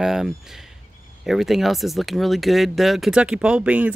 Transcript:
Everything else is looking really good. The Kentucky pole beans,